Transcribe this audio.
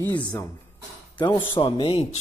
Visam tão somente.